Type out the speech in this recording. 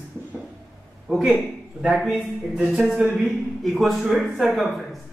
Okay, so that means its distance will be equals to its circumference.